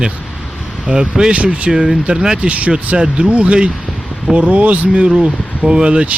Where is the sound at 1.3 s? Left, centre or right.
Right.